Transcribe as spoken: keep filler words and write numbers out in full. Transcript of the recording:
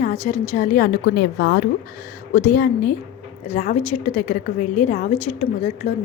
ఆచరించాలి అనుకునే వారు ఉదయాన్నే రావి చెట్టు దగ్గరకు వెళ్ళి రావి చెట్టు మొదట్లో.